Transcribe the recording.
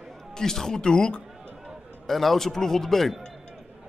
Kiest goed de hoek en houdt zijn ploeg op de been.